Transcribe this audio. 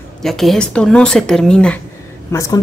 Ya que esto no se termina. Más.